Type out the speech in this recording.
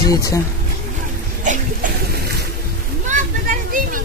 Дети.